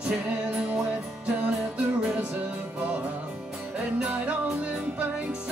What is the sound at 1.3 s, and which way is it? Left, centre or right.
Music, right.